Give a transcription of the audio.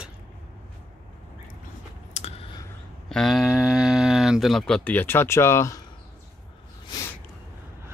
And then I've got the Achacha.